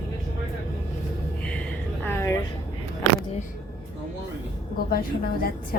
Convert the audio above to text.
আর আমাদের গোপাল সোনাও যাচ্ছে।